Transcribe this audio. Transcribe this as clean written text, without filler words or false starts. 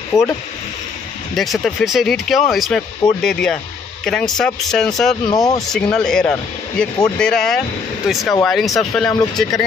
Code देख सकते हैं, फिर से रीड किया हूँ, इसमें कोड दे दिया, crankshaft sensor no signal error, ये कोड दे रहा है। तो इसका वायरिंग सबसे पहले हम लोग चेक करेंगे।